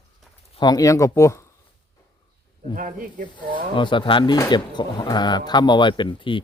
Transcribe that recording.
ห้องเอียงกับปู สถานที่เก็บของ เอาสถานที่เก็บของทำเอาไว้เป็นที่